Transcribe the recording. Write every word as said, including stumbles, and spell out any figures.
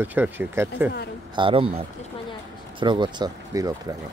A Churchill kettő? Ez három. Három már? És már nyert is. Srogoca, Biloprava.